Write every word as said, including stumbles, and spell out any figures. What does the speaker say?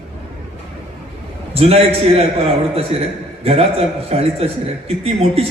जुना एक शेर आहे, फार आवडता शेर आहे, घराचा शाळेचा शेर आहे. किती मोठी.